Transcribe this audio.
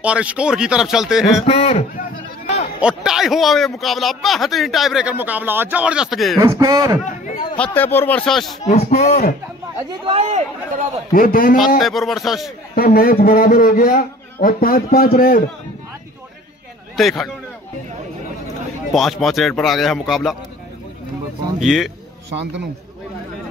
और स्कोर की तरफ चलते हैं। स्कोर और टाई हुआ है मुकाबला, बेहतरीन टाई ब्रेकर मुकाबला, जबरदस्त game. Score Fatehpur versus score ये दोनों फतेहपुर वर्सेस तो मैच बराबर हो गया और 5-5 रेड। तेखंड 5-5 रेड पर आ गया है मुकाबला। ये शांतनु।